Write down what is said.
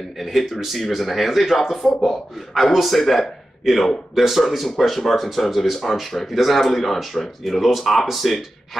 and hit the receivers in the hands, they drop the football. I will say that, you know, there's certainly some question marks in terms of his arm strength. He doesn't have elite arm strength. You know, those opposite